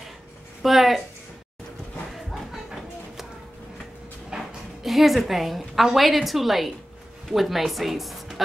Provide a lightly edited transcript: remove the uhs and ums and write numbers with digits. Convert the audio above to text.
But here's the thing. I waited too late with Macy's.